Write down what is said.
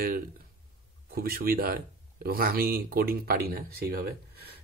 খুবই সুবিধা হয় এবং আমি কোডিং পারি না সেইভাবে।